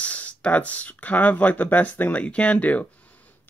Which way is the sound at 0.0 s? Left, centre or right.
Left.